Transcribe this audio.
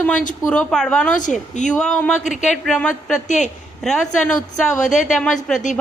મંચ પૂરો પાડવાનો છે. યુવાઓમાં ક્રિકેટ રમત પ્રત્યે રસ અને ઉત્સાહ વધે તેમજ પ્રતિભા.